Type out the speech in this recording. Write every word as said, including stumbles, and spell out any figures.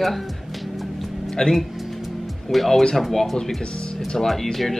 I think we always have waffles because it's a lot easier.